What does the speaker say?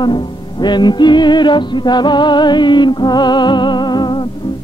En tiedä sitä lainkaan.